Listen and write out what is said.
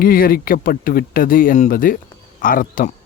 அங்கீகரிக்கப்பட்டு விட்டது என்பது அர்த்தம்.